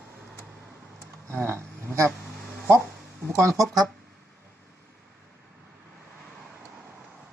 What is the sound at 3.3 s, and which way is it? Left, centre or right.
Speech, right.